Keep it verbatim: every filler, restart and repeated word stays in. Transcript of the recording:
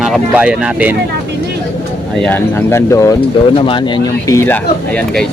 Mga kababayan natin. Ayan, hanggang doon. Doon naman, yan yung pila. Ayan guys.